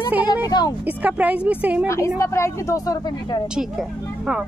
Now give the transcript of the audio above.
Same है, इसका price भी सेम है। इसका प्राइस भी 200 रुपए मीटर है। ठीक है, हाँ।